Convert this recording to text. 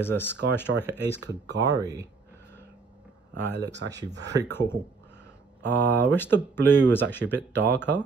There's a Sky Striker Ace Kagari. It looks actually very cool. I wish the blue was actually a bit darker.